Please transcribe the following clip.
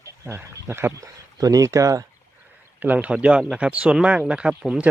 นะครับ ตัวนี้ก็ กำลังถอดยอดนะครับ ส่วนมากนะครับ ผมจะ